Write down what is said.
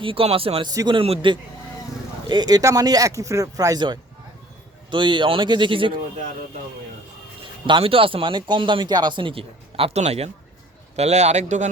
কি কম আছে? মানে চিকনের মধ্যে এটা মানে একই প্রাইস হয়। তো অনেকে দেখি যে দামি তো আছে, মানে কম দামি কি আর আছে নাকি? আর তো নাই কেন? তাহলে আরেক দোকানে।